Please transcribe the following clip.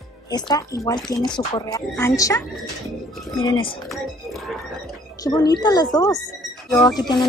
Esta igual tiene su correa ancha. Miren eso. Qué bonitas las dos. Luego aquí tienen